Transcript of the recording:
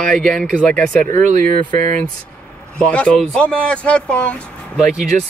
Again, because like I said earlier, Farence bought those bum ass headphones. Like he just